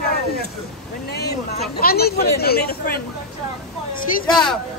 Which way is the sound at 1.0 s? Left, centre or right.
Left.